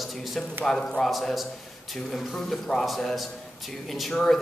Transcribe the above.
To simplify the process, to improve the process, to ensure